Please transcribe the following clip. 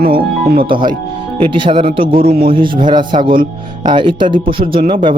উন্নত হয়। এটি সাধারণত গরু, মহিষ, ভেড়া, ছাগল ইত্যাদি পশুর জন্য ব্যবহার।